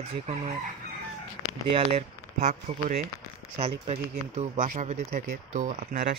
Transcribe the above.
যে কোনো দেয়ালের ফাঁক ফোকরে শালিক পাখি কিন্তু বাসা বেঁধে থাকে। তো আপনারা।